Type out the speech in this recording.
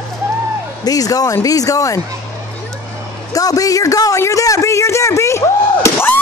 B's going. B's going. Go, B, you're going. You're there, B. You're there, B.